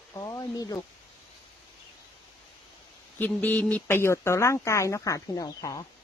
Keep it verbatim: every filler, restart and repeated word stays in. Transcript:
โอ้ยมีลูก กินดีมีประโยชน์ต่อร่างกายเนาะค่ะ พี่น้องค่ะ